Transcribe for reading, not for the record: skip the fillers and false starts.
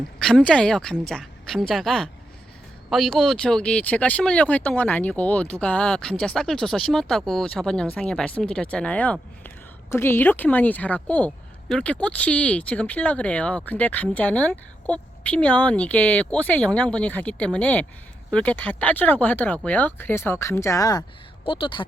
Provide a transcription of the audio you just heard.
감자예요, 감자. 감자가 이거 저기 제가 심으려고 했던 건 아니고 누가 감자 싹을 줘서 심었다고 저번 영상에 말씀드렸잖아요. 그게 이렇게 많이 자랐고 이렇게 꽃이 지금 필라 그래요. 근데 감자는 꽃 피면 이게 꽃에 영양분이 가기 때문에 이렇게 다 따주라고 하더라고요. 그래서 감자 꽃도 다